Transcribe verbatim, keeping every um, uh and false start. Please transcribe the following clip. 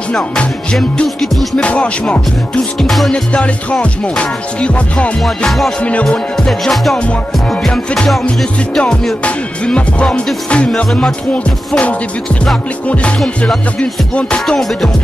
Non, j'aime tout ce qui touche mes branchements, tout ce qui me connecte à l'étrange monde, ce qui rentre en moi débranche mes neurones, dès que j'entends moi, ou bien me fait dormir et c'est tant mieux. Vu ma forme de fumeur et ma tronche de fonce, vu que c'est rare que les cons se trompent, c'est l'affaire d'une seconde pour tomber donc.